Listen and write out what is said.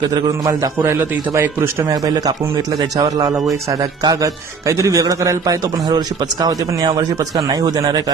एकत्र करून तुम्हाला दाखवू राहिलं. तर इथं बा एक पृष्ठ मी पहिले कापून घेतलं, त्याच्यावर लावला एक साधा कागद. काहीतरी वेगळं करायला पाहिजे, पण हरवर्षी पचका होते, पण या वर्षी पचका नाही होऊ देणार आहे.